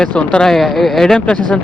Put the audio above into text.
ಒಂಥರ hidden places ಅಂತ.